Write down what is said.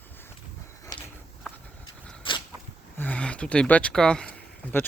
Tutaj beczka.